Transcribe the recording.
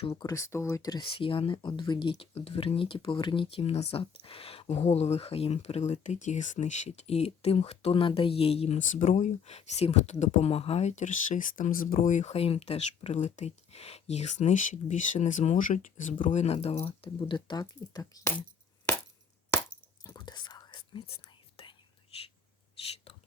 Використовують росіяни, одведіть, одверніть і поверніть їм назад. В голови хай їм прилетить, їх знищить. І тим, хто надає їм зброю, всім, хто допомагають рашистам зброю, хай їм теж прилетить. Їх знищать, більше не зможуть зброю надавати. Буде так і так є. Буде захист міцний вдень і вночі. Щитом.